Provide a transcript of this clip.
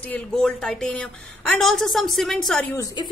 Steel, gold, titanium, and also some cements are used. If